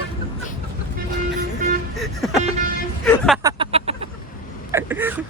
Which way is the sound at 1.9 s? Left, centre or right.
Centre.